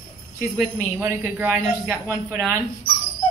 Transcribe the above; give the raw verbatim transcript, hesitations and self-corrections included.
She's with me. What a good girl. I know she's got one foot on.